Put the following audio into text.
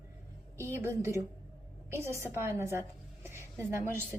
І блендерю. І засипаю назад. Не знаю, може, сьогодні.